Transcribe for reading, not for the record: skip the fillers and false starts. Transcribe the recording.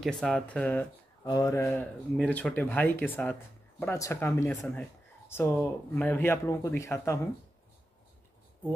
के साथ और मेरे छोटे भाई के साथ बड़ा अच्छा कॉम्बिनेशन है। सो मैं अभी आप लोगों को दिखाता हूँ। वो।